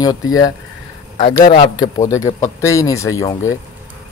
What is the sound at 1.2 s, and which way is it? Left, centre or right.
A man's voice, left.